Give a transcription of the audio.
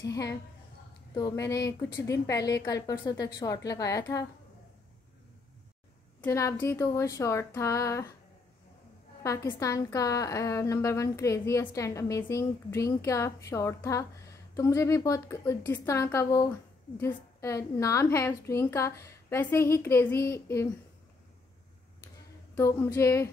हैं। तो मैंने कुछ दिन पहले कल परसों तक शॉर्ट लगाया था जनाब जी। तो वो शॉर्ट था पाकिस्तान का number 1 craziest and amazing drink का शॉर्ट था। तो मुझे भी बहुत जिस तरह का वो जिस नाम है उस ड्रिंक का वैसे ही क्रेज़ी, तो मुझे।